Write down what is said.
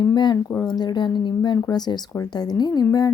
ನಿಂಬೆಹಣ್ಣು ಕೂಡ ಒಂದೆರಡು ಹನಿ ನಿಂಬೆಹಣ್ಣು ಕೂಡ ಸೇರಿಸ್ಕೊಳ್ತಾ ಇದ್ದೀನಿ. ನಿಂಬೆಹಣ್ಣು.